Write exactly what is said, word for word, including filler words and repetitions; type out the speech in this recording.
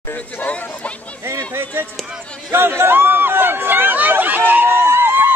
Damon, pay attention. Go, go, go, go! Go, go, go!